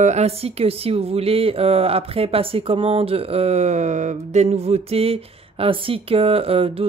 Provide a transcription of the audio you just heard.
Ainsi que si vous voulez après passer commande des nouveautés, ainsi que